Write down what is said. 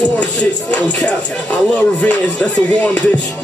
Warm shit on cap. I love revenge, that's a warm dish.